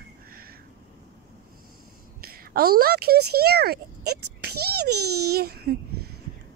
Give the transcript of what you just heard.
Oh, look who's here! It's Petey!